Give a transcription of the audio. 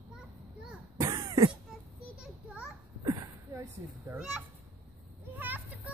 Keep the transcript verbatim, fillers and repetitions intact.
Yeah, I see the dirt. We have, we have to go.